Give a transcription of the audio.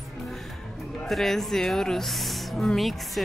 3 euros. Um mixer.